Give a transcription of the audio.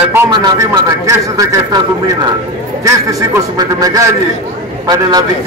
Επόμενα βήματα και στις 17 του μήνα και στις 20 με τη μεγάλη πανελλαδική.